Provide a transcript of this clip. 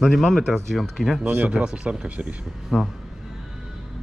No nie mamy teraz dziewiątki, nie? Sobie. No nie, Teraz ósemkę wzięliśmy. No.